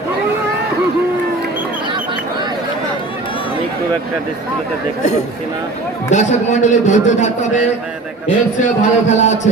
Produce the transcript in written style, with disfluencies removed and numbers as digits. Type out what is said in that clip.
আমি খুব একটা ডিসপ্লেতে দেখতে পাচ্ছি না। দর্শক মন্ডলী ধৈর্য থাকতে হবে, এর চেয়ে ভালো খেলা আছে।